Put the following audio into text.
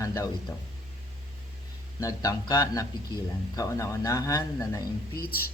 Daw ito. Nagtangka na pigilan. Kauna-unahan na na-impeach.